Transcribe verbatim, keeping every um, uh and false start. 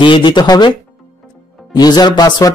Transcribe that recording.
দিয়ে দিতে হবে। User password.